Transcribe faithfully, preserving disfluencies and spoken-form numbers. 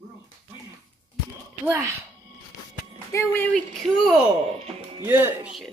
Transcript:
Wow. They're really cool. Yes.